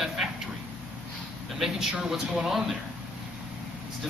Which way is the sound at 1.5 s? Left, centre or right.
Centre.